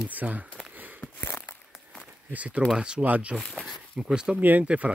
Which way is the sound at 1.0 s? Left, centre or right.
Left.